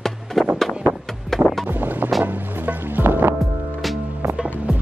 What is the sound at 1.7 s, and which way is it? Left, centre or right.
Music, right.